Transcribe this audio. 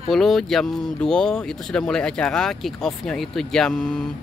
10, jam 2 itu sudah mulai acara, kick off-nya itu jam